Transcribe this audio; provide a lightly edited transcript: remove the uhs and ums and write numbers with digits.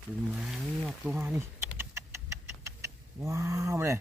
ម៉ែអត់ទូនេះវ៉ាវនេះ។